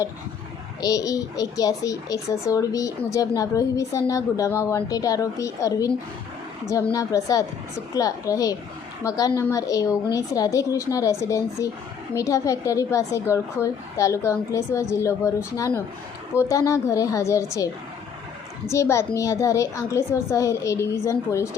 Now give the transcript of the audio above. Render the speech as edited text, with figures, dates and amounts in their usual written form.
AE 81 116B મુજબના પ્રોહિબિશનના ગુનામાં wanted આરોપી અરવિંદ જમના પ્રસાદ શુક્લા, રહે મકાન નંબર A19, Radhekrishna residency, મીઠા ફેક્ટરી પાસે, ગડખોલ, તાલુકા અંકલેશ્વર, જિલ્લો ભરૂચનાનો પોતાના ઘરે હાજર છે. જે બાતમી આધારે અંકલેશ્વર શહેર એ ડિવિઝન પોલીસ.